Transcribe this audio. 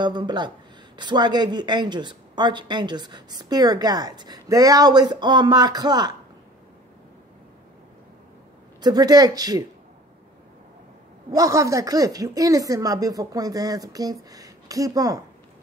Above and below. That's why I gave you angels, archangels, spirit guides. They always on my clock to protect you. Walk off that cliff. You innocent, my beautiful queens and handsome kings. Keep on.